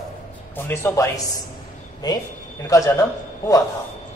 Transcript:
1922 में इनका जन्म हुआ था।